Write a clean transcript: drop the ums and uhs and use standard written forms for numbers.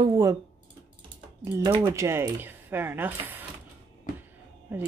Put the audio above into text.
Lower J. Fair enough. Where's he?